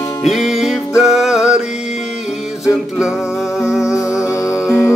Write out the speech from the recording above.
If that isn't love.